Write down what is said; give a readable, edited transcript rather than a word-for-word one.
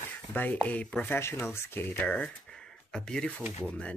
By a professional skater, a beautiful woman.